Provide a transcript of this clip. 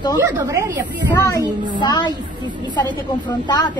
Io dovrei riaprire. Sai, vi sarete confrontate.